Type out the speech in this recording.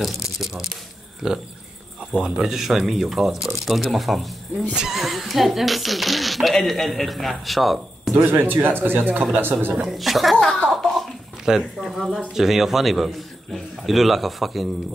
Let me see your card. Look. I've won, bro. You're just showing me your cards, bro. Don't get my thumb. Let me see. Let me see. Edit, edit, edit now. Shut up. Dory's wearing two hats because he had to cover that service area. Shut up. Led, do you think you're funny, bro? You look like a fucking.